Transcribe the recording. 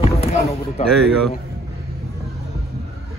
Right hand over the top. There you go.